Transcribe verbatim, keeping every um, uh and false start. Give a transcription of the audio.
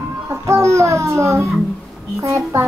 パパママ。パパ。